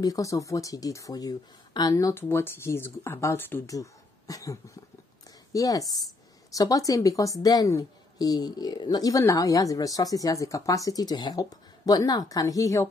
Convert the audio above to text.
Because of what he did for you and not what he's about to do. Yes, support him because then he, even now he has the resources, he has the capacity to help. But now, can he help?